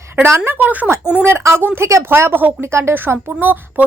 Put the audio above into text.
রান্না করার সময় উনুনের আগুন থেকে ভয়াবহ অগ্নিকাণ্ডের সম্পূর্ণ।